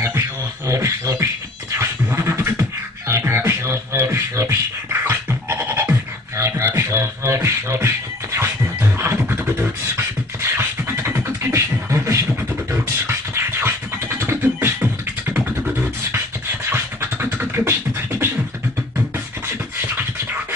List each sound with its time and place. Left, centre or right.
0.7 s music: right
2.1 s beatboxing: right
10.6 s scratching: right
11.1 s beatboxing: right
13.0 s scratching: right
16.6 s beatboxing: right